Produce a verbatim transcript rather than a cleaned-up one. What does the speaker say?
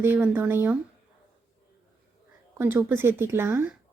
கொதி வந்தோடனையும் கொஞ்சம் உப்பு சேர்த்திக்கலாம்.